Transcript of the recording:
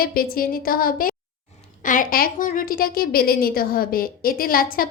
পেঁচিয়ে নিতে হবে। আর এখন রুটিটাকে বেলে নিতে হবে। এতে লাচ্ছা।